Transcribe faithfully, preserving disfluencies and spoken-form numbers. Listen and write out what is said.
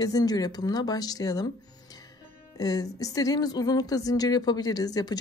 Zincir yapımına başlayalım. Ee, istediğimiz uzunlukta zincir yapabiliriz. Yapacak.